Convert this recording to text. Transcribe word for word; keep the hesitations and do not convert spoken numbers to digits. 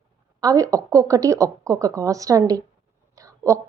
అవి ఒక్కొక్కటి ఒక్కొక్క కాస్ట్ అండి.